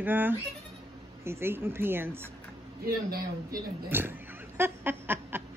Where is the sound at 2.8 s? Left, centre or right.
Right.